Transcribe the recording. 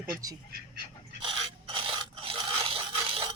করছি।